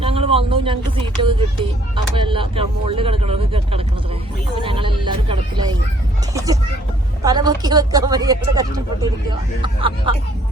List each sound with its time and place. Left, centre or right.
0.0 s speech: centre